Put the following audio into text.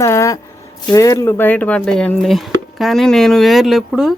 వేర్లు బయటపడ్డాయండి. కానీ నేను వేర్లు ఎప్పుడు